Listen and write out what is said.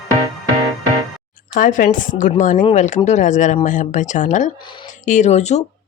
Hi friends, good morning. Welcome to రాజుగారు అమ్మాయి అబ్బాయి ఛానల్. ఈరోజు